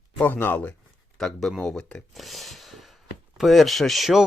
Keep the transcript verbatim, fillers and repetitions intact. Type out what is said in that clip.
Погнали, так би мовити. Перше, що